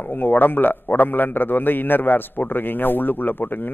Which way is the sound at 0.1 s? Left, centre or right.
Left.